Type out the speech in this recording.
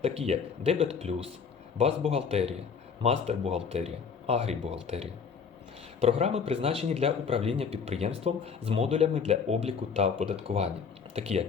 Такі як Дебет Плюс, Баз-бухгалтерія, Мастер-бухгалтерія, Агрібухгалтерія. Програми призначені для управління підприємством з модулями для обліку та оподаткування, такі як